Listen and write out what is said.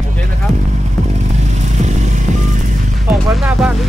โอเคนะครับ ออกมาหน้าบ้านหรือ